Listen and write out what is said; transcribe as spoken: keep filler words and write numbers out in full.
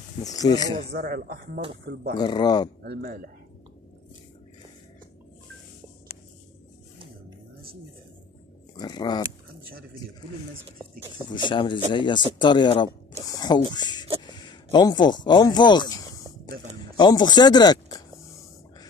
نفيخة. هو الزرع الأحمر في البحر جراد المالح. عايزين نفهم. جراد. محدش عارف ليه كل الناس بتفتكر. شوف وش عامل إزاي، يا ستار يا رب. حوش، انفخ انفخ. دافع عن نفسه. انفخ صدرك.